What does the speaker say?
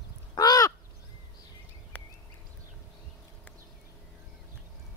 (no speech)